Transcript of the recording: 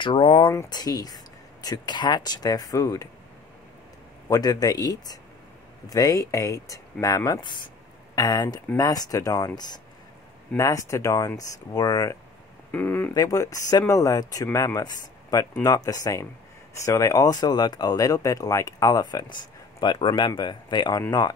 Strong teeth to catch their food. What did they eat? They ate mammoths and mastodons. Mastodons were similar to mammoths, but not the same. So they also look a little bit like elephants, but remember, they are not.